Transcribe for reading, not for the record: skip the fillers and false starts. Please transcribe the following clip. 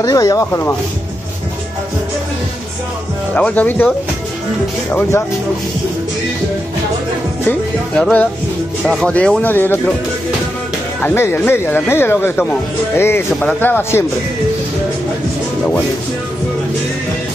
Arriba y abajo nomás. La bolsa, ¿viste? La bolsa. ¿Sí? La rueda. Abajo tiene uno, tiene el otro. Al medio, al medio, al medio lo que le tomó. Eso, para atrás va siempre. Lo bueno.